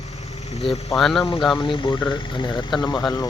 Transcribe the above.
જે પાનમ ગામની બોર્ડર અને રતન મહલનો.